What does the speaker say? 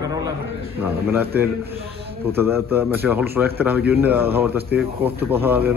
Rólega bara. Já, ég meina eftir, þótt að þetta með sé að Háls og Ektir hafi ekki unnið, að þá er þetta stig gott upp á það að við.